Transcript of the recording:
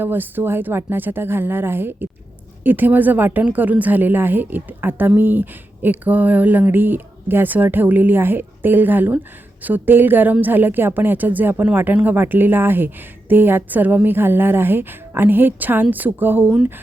वस्तू आहेत वाटणाच्या त्या घालणार आहे. इथे माझं वाटण करून झालेलं आहे. आता मी एक लंगडी गॅसवर ठेवलेली आहे तेल घालून. सो तेल गरम झालं की आपण याच्यात जे आपण वाटण वाटलेलं आहे ते यात सर्व मी घालणार आहे आणि हे छान सुकं होऊन.